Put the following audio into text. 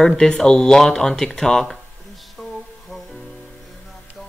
Heard this a lot on TikTok.